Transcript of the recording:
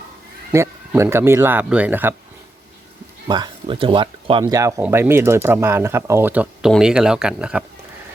เนี่ยเหมือนกับมีดลาบด้วยนะครับ มาเราจะวัดความยาวของใบมีดโดยประมาณนะครับ เอาตรงนี้กันแล้วกันนะครับ